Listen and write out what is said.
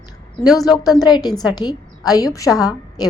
News लोकतंत्र 18साठी अय्यूब शहा.